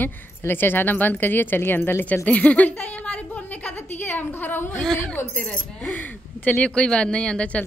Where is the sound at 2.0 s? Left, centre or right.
Left.